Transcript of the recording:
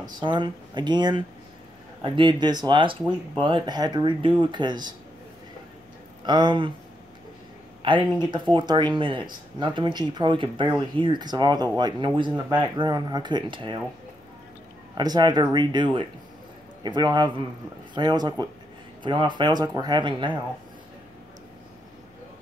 Son again. I did this last week, but I had to redo it because I didn't get the full 30 minutes. Not to mention you probably could barely hear it because of all the noise in the background. I couldn't tell. I decided to redo it. If we don't have fails like we're having now.